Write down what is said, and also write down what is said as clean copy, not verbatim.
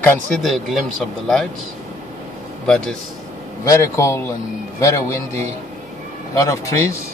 Can see the glimpse of the lights, but it's very cold and very windy. A lot of trees.